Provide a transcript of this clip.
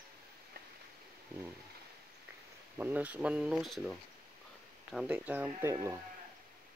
Menus-menus loh. Cantik-cantik loh.